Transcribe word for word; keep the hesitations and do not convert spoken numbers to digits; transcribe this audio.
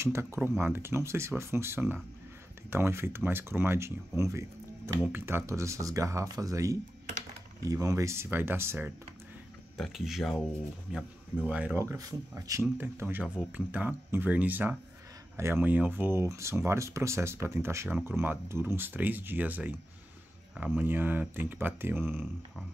Tinta cromada, que não sei se vai funcionar. Tentar um efeito mais cromadinho, vamos ver. Então vamos pintar todas essas garrafas aí e vamos ver se vai dar certo. Tá aqui já o minha, meu aerógrafo, a tinta, então já vou pintar, envernizar. Aí amanhã eu vou... São vários processos para tentar chegar no cromado, dura uns três dias aí. Amanhã tem que bater um...